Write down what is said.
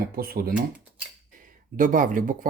Посудину. Добавлю буквально.